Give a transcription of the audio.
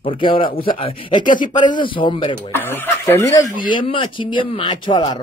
Porque ahora usa. Es que así pareces hombre, güey, ¿no? Te miras bien machín, bien macho a la.